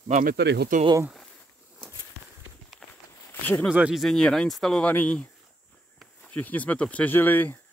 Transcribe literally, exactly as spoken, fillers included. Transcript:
Máme tady hotovo. Všechno zařízení je nainstalované. Všichni jsme to přežili.